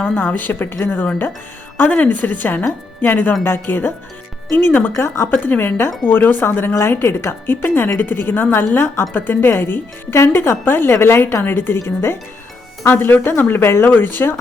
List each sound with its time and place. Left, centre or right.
0.0 s speech: left
12.9 s speech: left